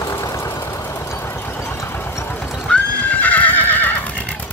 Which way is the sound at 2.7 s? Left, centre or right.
Left.